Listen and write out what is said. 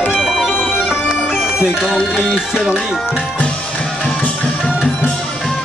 社工与小龙女。